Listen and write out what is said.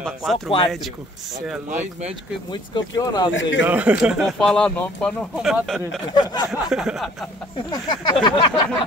Quatro médicos. Cê é louco. Mais médico em muitos campeonatos aí. Eu não vou falar nome pra não arrumar treta.